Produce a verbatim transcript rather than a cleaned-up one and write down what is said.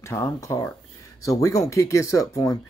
Tom Clark. So we're gonna kick this up for him.